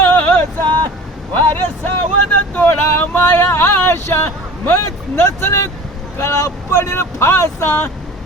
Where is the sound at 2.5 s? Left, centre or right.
Left.